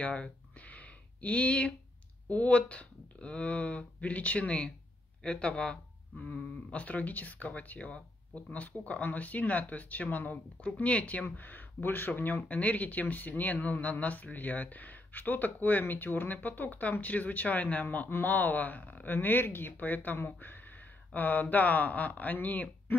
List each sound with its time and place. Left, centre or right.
0.6 s a sound: left
2.2 s speech: left
5.6 s a sound: centre
6.7 s speech: left
11.2 s speech: left
12.4 s speech: left